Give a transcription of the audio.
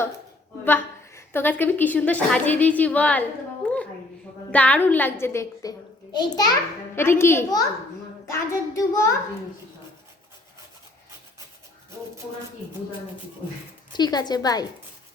বাহ, তোকে আজকে আমি কি সুন্দর সাজিয়ে দিয়েছি বল, দারুণ লাগছে দেখতে। এইটা। এটা কি? দেবো, গাজর দেবো। ঠিক আছে, বাই।